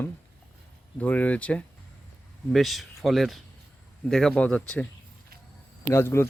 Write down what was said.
ধরে রয়েছে, বেশ ফলের দেখা পাওয়া যাচ্ছে গাছগুলো।